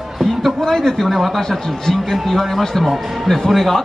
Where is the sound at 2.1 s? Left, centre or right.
Centre.